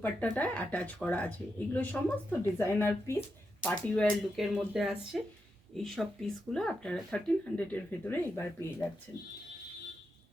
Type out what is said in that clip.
দুপাট্টাটা attach করা আছে। এগুলো সমস্ত designer piece, party wear লুকের মধ্যে আসছে। এই সব পিসগুলো আপনারা 1300-এর ভেতরে এবার পেয়ে যাচ্ছেন।